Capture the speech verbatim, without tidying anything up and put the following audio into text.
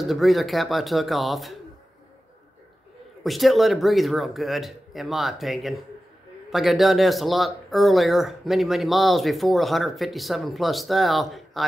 The breather cap I took off, which didn't let it breathe real good, in my opinion. If I could have done this a lot earlier, many, many miles before a hundred fifty-seven plus thou, I